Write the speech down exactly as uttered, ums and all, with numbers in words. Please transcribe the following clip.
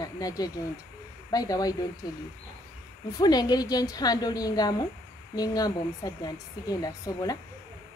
Najja gye ndi. By the way, don't tell you. Nfuna engeri gye nkihandlingamu, neŋŋamba omusajja nti sigenda sobola.